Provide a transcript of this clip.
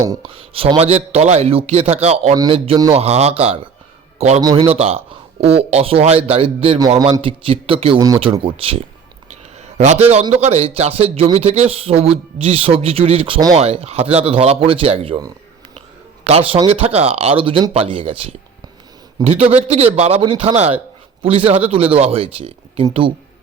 সমাজের তলায় লুকিয়ে থাকা অন্যের জন্য হাহাকার, কর্মহীনতা ও অসহায় দারিদ্র্যের মর্মান্তিক চিত্রকে উন্মোচন করছে। রাতের অন্ধকারে চাষের জমি থেকে সবজি চুরির সময় হাতে নাতে ধরা পড়েছে একজন। তার সঙ্গে থাকা আরও দুজন পালিয়ে গেছে। ধৃত ব্যক্তিকে বারাবনি থানায় পুলিশের হাতে তুলে দেওয়া হয়েছে, কিন্তু।